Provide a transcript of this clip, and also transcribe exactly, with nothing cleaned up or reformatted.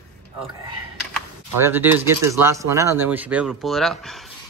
Okay. All we have to do is get this last one out and then we should be able to pull it out.